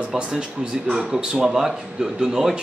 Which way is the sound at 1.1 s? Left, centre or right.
Centre.